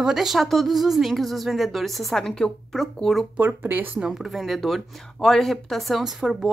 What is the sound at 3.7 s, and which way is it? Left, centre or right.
Speech, right.